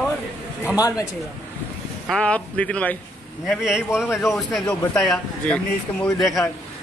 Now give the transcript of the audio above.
और धमाल मचेगा। हाँ, आप नितिन भाई? मैं भी यही बोलूँगा जो उसने जो बताया, हमने इसका मूवी देखा है।